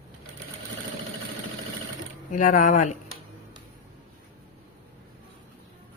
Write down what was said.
ఇలా రావాలి.